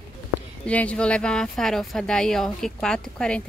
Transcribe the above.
Gente, vou levar uma farofa da York, R$ 4,49.